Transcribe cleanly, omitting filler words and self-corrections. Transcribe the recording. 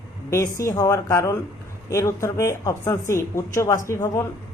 বেশি হওয়ার কারণ। এর উত্তর হবে অপশান সি, উচ্চ বাষ্পীভবন।